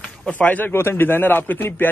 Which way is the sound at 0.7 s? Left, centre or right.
Left.